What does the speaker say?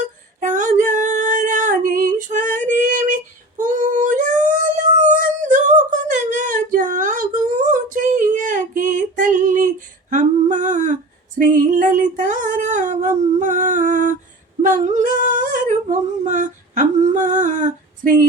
రాజా రాజేశ్వరివి పూజలు అందుకొనగా జాగు చెయ్యకే తల్లి అమ్మా శ్రీ లలితారావమ్మ. బంగారు బొమ్మ అమ్మా శ్రీ.